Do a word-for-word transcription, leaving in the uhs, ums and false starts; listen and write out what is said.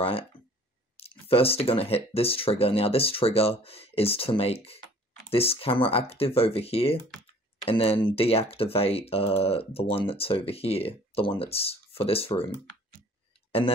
Right? First, you're gonna hit this trigger. Now this trigger is to make this camera active over here, and then deactivate uh, the one that's over here, the one that's for this room. And then